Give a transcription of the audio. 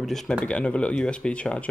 We'll just maybe get another little USB charger.